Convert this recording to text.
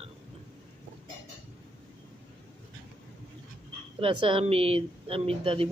Gracias a mi daddy.